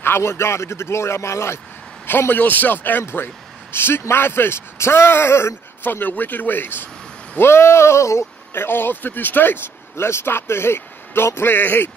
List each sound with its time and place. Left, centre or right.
0.0 s a man's voice: left
2.0 s a man's voice: left
5.9 s speech: left
7.3 s a sound: left
8.5 s speech: left
9.9 s a man's voice: left